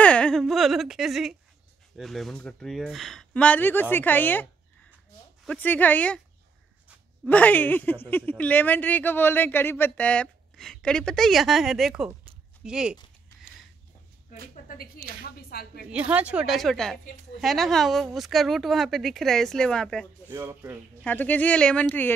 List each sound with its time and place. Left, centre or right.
0.0 s whimper: centre
2.0 s a woman's voice: centre
7.2 s a woman's voice: centre
14.5 s a sound: left
15.9 s a woman's voice: centre
20.2 s speech: centre
21.0 s speech: centre